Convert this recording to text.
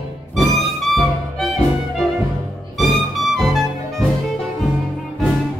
(no speech)